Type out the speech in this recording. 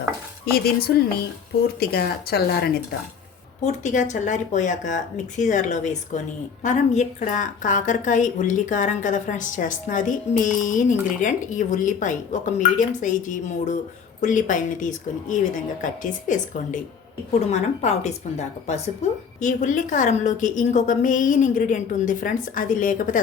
ఈ దినుసుల్ని పూర్తిగా చల్లారనిద్దాం. పూర్తిగా చల్లారిపోయాక మిక్సీ జార్లో వేసుకొని మనం ఇక్కడ కాకరకాయ ఉల్లికారం కదా ఫ్రెండ్స్ చేస్తున్నది. మెయిన్ ఇంగ్రీడియంట్ ఈ ఉల్లిపాయ. ఒక మీడియం సైజు 3 ఉల్లిపాయల్ని తీసుకొని ఈ విధంగా కట్ చేసి వేసుకోండి. ఇప్పుడు మనం పావు టీ స్పూన్ దాకా పసుపు. ఈ ఉల్లికారంలోకి ఇంకొక మెయిన్ ఇంగ్రీడియంట్ ఉంది ఫ్రెండ్స్, అది లేకపోతే